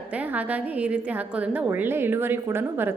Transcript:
ಹಾಗಾಗಿ ಈ ರೀತಿ ಹಾಕೋದ್ರಿಂದ ಒಳ್ಳೆ ಇಳುವರಿ ಕೂಡ ಬರುತ್ತೆ.